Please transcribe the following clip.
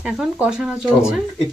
এখন কষানো চলছে।